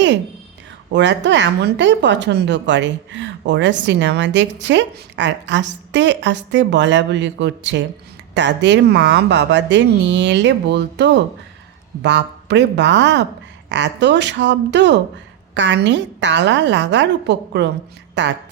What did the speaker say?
ওরা তো এমনটাই পছন্দ করে। ওরা সিনেমা দেখছে আর আস্তে আস্তে বলাবলি করছে। তাদের মা বাবাদের নিয়ে এলে বলতো, বাপরে বাপ, এত শব্দ, কানে তালা লাগার উপক্রম। তার।